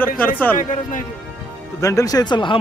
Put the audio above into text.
जर करचाल गरज नाही. तर दंडेलशाही चाल हा.